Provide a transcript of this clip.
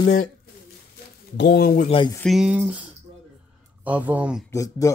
Going with like themes of the